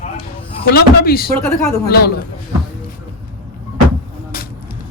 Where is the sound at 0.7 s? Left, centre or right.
Left.